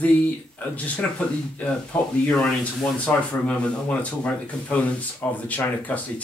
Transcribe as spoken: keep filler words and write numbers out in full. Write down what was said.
The I'm just going to put the uh, pop the urine into one side for a moment. I want to talk about the components of the chain of custody.